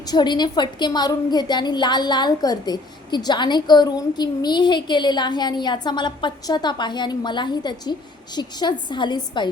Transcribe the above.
छडीने फटके मारून घेते आणि लाल लाल करते की जाणेकरून की मी हे केलेलं आहे आणि याचा मला पश्चाताप आहे आणि मलाही त्याची शिक्षा झालीच पाहिजे.